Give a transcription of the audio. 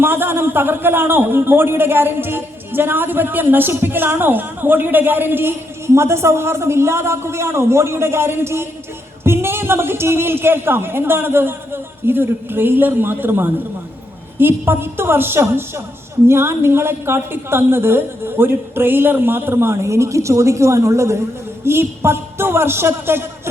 സമാധാനം തകർക്കലാണോ മോഡിയുടെ ഗ്യാരണ്ടി? ജനാധിപത്യം നശിപ്പിക്കലാണോ മോഡിയുടെ ഗ്യാരണ്ടി? മതസൗഹാർദ്ദം ഇല്ലാതാക്കുകയാണോ മോഡിയുടെ ഗ്യാരണ്ടി? പിന്നെയും നമുക്ക് ടിവിയിൽ കേൾക്കാം. എന്താണത്? ഇതൊരു ട്രെയിലർ മാത്രമാണ്. ഈ 10 വർഷം ഞാൻ നിങ്ങളെ കാട്ടിത്തന്നത് ഒരു ട്രെയിലർ മാത്രമാണ്. എനിക്ക് ചോദിക്കുവാനുള്ളത്, ഈ 10 വർഷത്തെ